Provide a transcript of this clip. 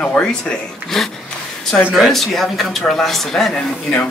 How are you today? So I've noticed you haven't come to our last event, and you know,